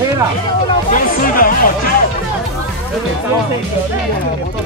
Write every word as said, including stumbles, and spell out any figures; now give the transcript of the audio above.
先四个哦，交。